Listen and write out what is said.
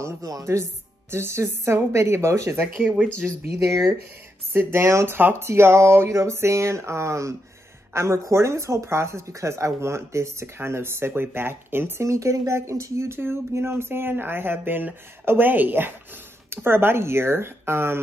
There's just so many emotions. I can't wait to just be there, sit down, talk to y'all, you know what I'm saying? I'm recording this whole process because I want this to kind of segue back into me getting back into YouTube, you know what I'm saying? I have been away for about a year.